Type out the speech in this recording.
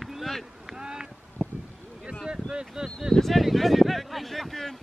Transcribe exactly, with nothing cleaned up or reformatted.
Jesse, rust, rust, rust.